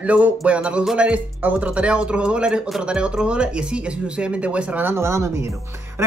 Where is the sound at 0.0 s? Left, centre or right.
Right.